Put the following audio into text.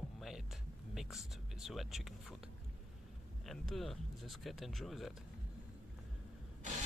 Made mixed with wet chicken food, and this cat enjoys that.